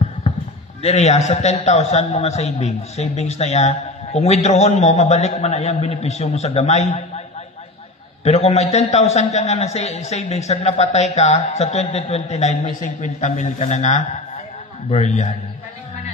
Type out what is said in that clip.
Diri ya, sa 10,000 mo nga savings, savings na ya, kung withdrawon mo, mabalik man na yang benepisyo mo sa gamay. Pero kung may 10,000 ka nga na savings, kag napatay ka, sa 2029, may 50 mil ka na nga burial.